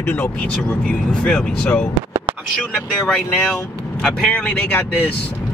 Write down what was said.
Do no pizza review, you feel me? So I'm shooting up there right now. Apparently they got this.